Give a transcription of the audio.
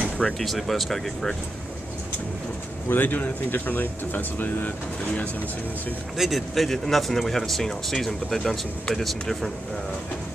Correct easily, but it's got to get corrected. Were they doing anything differently defensively that you guys haven't seen this season? They did nothing that we haven't seen all season, but they did some different.